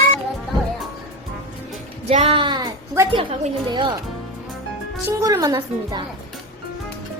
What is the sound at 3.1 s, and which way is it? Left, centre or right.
Speech, centre.